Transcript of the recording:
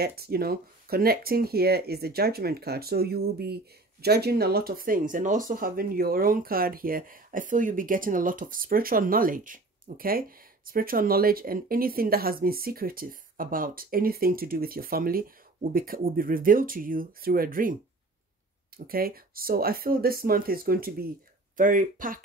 You know, connecting here is the Judgment card. So you will be judging a lot of things, and also having your own card here, I feel you'll be getting a lot of spiritual knowledge, okay? Spiritual knowledge, and anything that has been secretive about anything to do with your family will be revealed to you through a dream, okay? So I feel this month is going to be very packed.